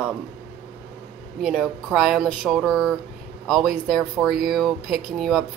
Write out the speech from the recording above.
You know, cry on the shoulder, always there for you, picking you up.